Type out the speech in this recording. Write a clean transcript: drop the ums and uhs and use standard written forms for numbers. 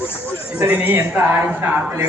ఇతడిని ఎంత ఆడించినా ఆడతలేవు.